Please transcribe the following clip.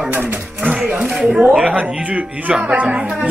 얘 한 2주 안 갔잖아요.